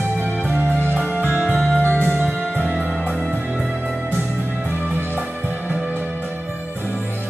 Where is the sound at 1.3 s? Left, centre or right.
Right.